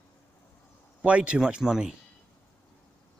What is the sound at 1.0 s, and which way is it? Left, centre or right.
Speech, centre.